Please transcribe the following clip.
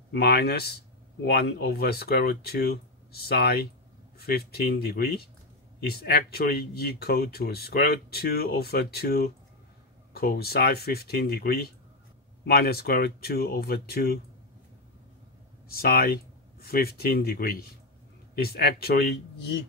Minus 1 over square root 2 sine 15 degree is actually equal to square root 2 over 2 cosine 15 degree minus square root 2 over 2 sine 15 degree is actually